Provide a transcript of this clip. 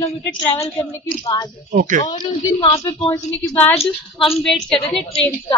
Kilometre travel करने के बाद। और उस दिन वहाँ पे पहुँचने के बाद हम वेट कर रहे थे ट्रेन का।